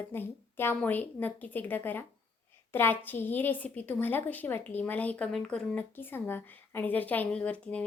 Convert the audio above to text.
नाही, त्यामुळे नक्कीच एकदा करा. तर आजची ही रेसिपी तुम्हाला कशी वाटली मला हे कमेंट करून नक्की सांगा आणि जर चॅनलवरती नवीन